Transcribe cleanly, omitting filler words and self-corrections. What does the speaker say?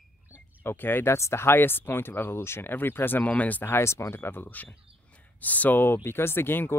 Okay, that's the highest point of evolution. Every present moment is the highest point of evolution. So because the game goes